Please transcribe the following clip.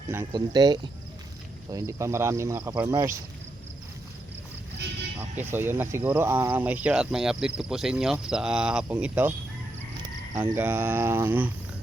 Ng kunti. So hindi pa marami, mga ka-farmers. Okay, so yun lang siguro ang may share at may update ko po sa inyo sa hapong ito. Hanggang